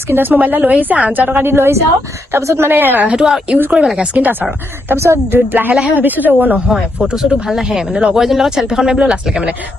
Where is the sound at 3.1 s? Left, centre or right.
Centre.